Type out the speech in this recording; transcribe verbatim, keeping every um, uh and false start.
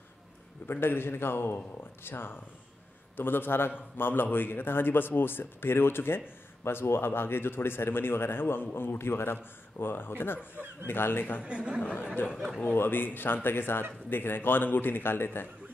विभंडक ऋषि ने कहा ओह अच्छा, तो मतलब सारा मामला हो ही गया। कहते हैं हाँ जी, बस वो फेरे हो चुके हैं, बस वो अब आगे जो थोड़ी सेरेमनी वगैरह है, वो अंगूठी वगैरह वो होता है ना निकालने का, जो वो अभी शांता के साथ देख रहे हैं कौन अंगूठी निकाल लेता है।